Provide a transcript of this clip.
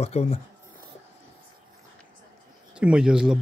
Ты моя.